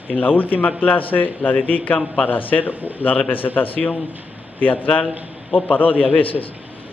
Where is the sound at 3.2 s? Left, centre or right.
Left.